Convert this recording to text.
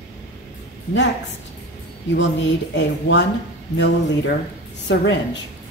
Next, you will need a 1 milliliter syringe.